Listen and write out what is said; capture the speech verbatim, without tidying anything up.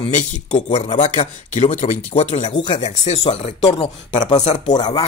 México-Cuernavaca, kilómetro veinticuatro, en la aguja de acceso al retorno para pasar por abajo.